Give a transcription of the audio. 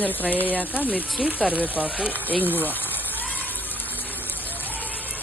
Fry అయ్యాక మిర్చి, కరివేపాకు, ఇంగువ.